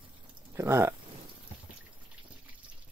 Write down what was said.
Look at that.